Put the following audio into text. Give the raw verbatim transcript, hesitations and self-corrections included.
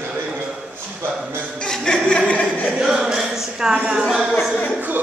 There you go. She about to mess with you. You done, man. Chicago. Somebody gonna say you cook.